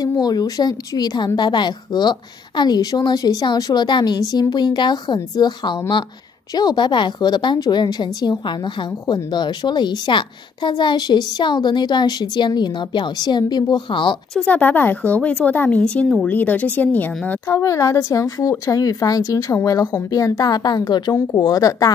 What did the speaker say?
默如生，聚一谈白百合。按理说呢，学校出了大明星，不应该很自豪吗？只有白百合的班主任陈庆华呢，含混的说了一下，他在学校的那段时间里呢，表现并不好。就在白百合为做大明星努力的这些年呢，他未来的前夫陈羽凡已经成为了红遍大半个中国的大。